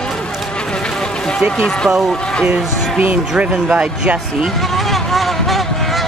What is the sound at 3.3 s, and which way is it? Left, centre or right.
Speech, right.